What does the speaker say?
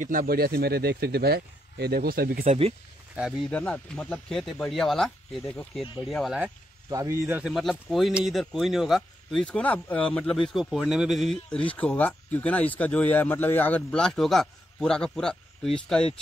कितना बढ़िया से मेरे देख सकते भाई, ये देखो सभी के सभी। अभी इधर ना मतलब खेत है बढ़िया वाला, ये देखो खेत बढ़िया वाला है। तो अभी इधर से मतलब कोई नहीं, इधर कोई नहीं होगा। तो इसको ना मतलब इसको फोड़ने में भी रिस्क होगा, क्योंकि ना इसका जो है मतलब ये अगर ब्लास्ट होगा पूरा का पूरा तो इसका ये।